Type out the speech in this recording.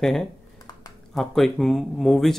हैं। आपको एक मूवी।